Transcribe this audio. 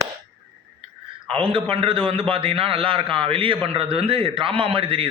அவங்க பண்ணுறது வந்து பார்த்தீங்கன்னா நல்லா இருக்கான், வெளியே பண்ணுறது வந்து ட்ராமா மாதிரி தெரியுது.